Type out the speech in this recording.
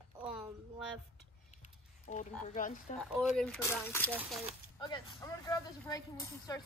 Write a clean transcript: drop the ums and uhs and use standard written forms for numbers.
Left. Old and forgotten stuff. Old and forgotten stuff. Like. Okay, I'm gonna grab this rake and we can start.